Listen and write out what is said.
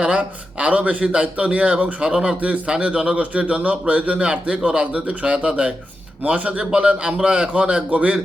তারা আরও বেশি দায়িত্ব নিয়ে এবং শরণার্থী স্থানীয় জনগোষ্ঠীর জন্য প্রয়োজনীয় আর্থিক ও রাজনৈতিক সহায়তা দেয়। মহাসচিব বলেন, আমরা এখন এক গভীর